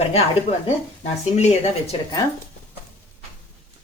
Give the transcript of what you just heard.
பாருங்க, அடுப்பு வந்து நான் சிம்லியே தான் வச்சிருக்கேன்.